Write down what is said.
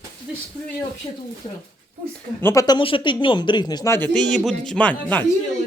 Десь сплю я вообще-то утром. Пуська. Ну потому що ти днем дрихнеш, Надя, ти її будеш. Мань, Надь. Цілий.